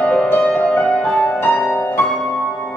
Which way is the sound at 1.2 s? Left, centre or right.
Left.